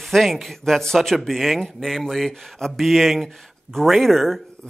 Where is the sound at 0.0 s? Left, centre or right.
Centre.